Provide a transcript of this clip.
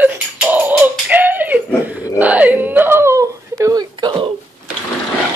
Oh, okay. I know. Here we go.